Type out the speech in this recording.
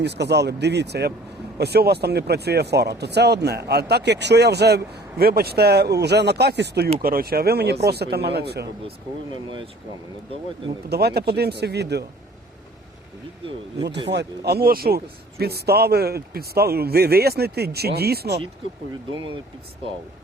Сказали б, дивіться, ось у вас там не працює фара, то це одне. А так, якщо я вже, вибачте, вже на касі стою, коротше, а ви мені Вас просите мене зупиняли це. проблисковими маячками. Ну давайте не Ну, давайте подивимося чесне відео. Відео? Яке Ну давайте. відео? А ну а що, Доказ чого? підстави, ви вияснити, чи Вам дійсно. чітко повідомили підставу.